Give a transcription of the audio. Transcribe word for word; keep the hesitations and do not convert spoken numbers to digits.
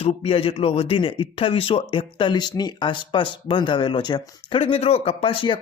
રૂપિયા જેટલો વધીને અઠ્ઠાવીસો એકતાલીસની આસપાસ બંધ આવેલો છે. ખેડૂત મિત્રો, કપાસિયા.